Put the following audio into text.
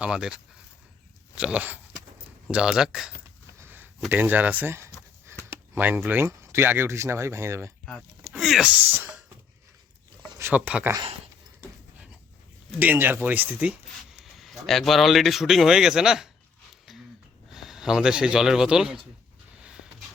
আমাদের। চলো যাওয়া যাক। ডেঞ্জার আছে, মাইন্ড ব্লোয়িং। তুই আগে উঠিস না ভাই, ভেঙে যাবে। ইয়েস, সব ফাঁকা, ডেঞ্জার পরিস্থিতি। একবার অলরেডি শুটিং হয়ে গেছে না আমাদের সেই জলের বোতল।